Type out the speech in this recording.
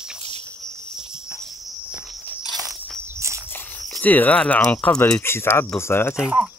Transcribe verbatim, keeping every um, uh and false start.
شتي غا على عنقبة اللي تمشي تعض صراحة.